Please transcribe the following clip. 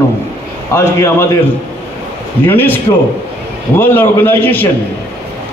আজকে আমাদের UNESCO world organisation.